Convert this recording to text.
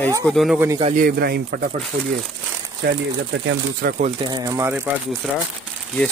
इसको दोनों को निकालिए इब्राहिम, फटाफट खोलिए। चलिए जब तक कि हम दूसरा खोलते हैं। हमारे पास दूसरा ये।